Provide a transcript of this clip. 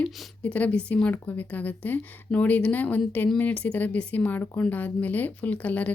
ಈ ಥರ ಬಿಸಿ ಮಾಡ್ಕೋಬೇಕಾಗತ್ತೆ. ನೋಡಿ, ಇದನ್ನು ಒಂದು 10 ಮಿನಿಟ್ಸ್ ಈ ಥರ ಬಿಸಿ ಮಾಡ್ಕೊಂಡಾದಮೇಲೆ ಫುಲ್ ಕಲರ್.